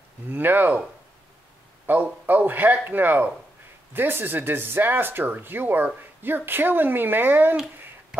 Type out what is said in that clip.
No. Oh, heck no. This is a disaster. You're killing me, man.